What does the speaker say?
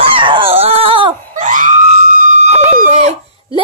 Anyway,